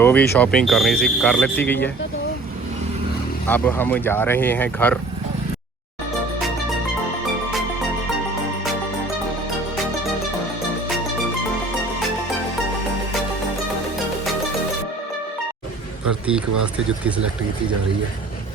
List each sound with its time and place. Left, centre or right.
0.0 s speech: centre
3.4 s speech: centre